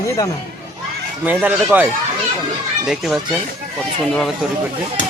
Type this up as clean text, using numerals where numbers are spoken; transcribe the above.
মিহিদানাটা কয়? দেখতে পাচ্ছেন কত সুন্দরভাবে তৈরি করছে।